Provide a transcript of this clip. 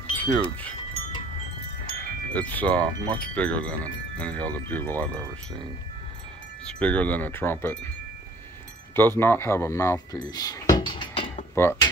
It's huge. It's much bigger than any other bugle I've ever seen. It's bigger than a trumpet. It does not have a mouthpiece, but